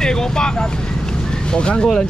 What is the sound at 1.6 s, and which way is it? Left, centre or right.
Speech, left.